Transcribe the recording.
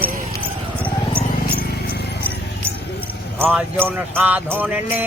ভজন সাধন।